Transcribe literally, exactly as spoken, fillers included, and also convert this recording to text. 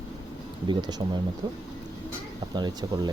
বিগত সময়ের মতো। আপনারা ইচ্ছা করলে।